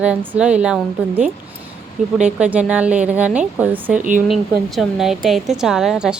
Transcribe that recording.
ఎంట్రన్స్లో ఇలా ఉంటుంది. ఇప్పుడు ఎక్కువ జనాలు లేరు కానీ కొద్దిసేపు ఈవినింగ్ కొంచెం నైట్ అయితే చాలా రష్.